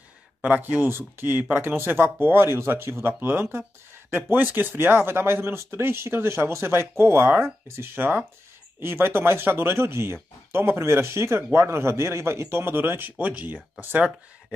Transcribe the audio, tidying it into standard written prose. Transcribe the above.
Para que não se evapore os ativos da planta. Depois que esfriar, vai dar mais ou menos 3 xícaras de chá. Você vai coar esse chá e vai tomar esse chá durante o dia. Toma a primeira xícara, guarda na geladeira e toma durante o dia, tá certo?